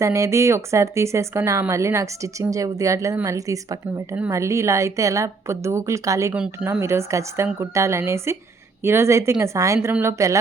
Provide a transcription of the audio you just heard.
అనేది ఒకసారి తీసేసుకొని మళ్ళీ నాకు స్టిచ్చింగ్ చేయబుద్ధి కావట్లేదు, మళ్ళీ తీసి పక్కన పెట్టాను. మళ్ళీ ఇలా అయితే ఎలా పొద్దుగూకులు ఖాళీగా ఉంటున్నాం, ఈరోజు ఖచ్చితంగా కుట్టాలనేసి ఈరోజు అయితే ఇంకా సాయంత్రంలోపు ఎలా.